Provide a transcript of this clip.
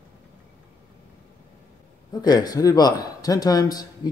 Okay, so I did about 10 times.